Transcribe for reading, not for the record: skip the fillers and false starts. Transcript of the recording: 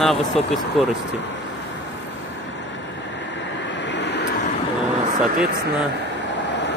На высокой скорости. Соответственно,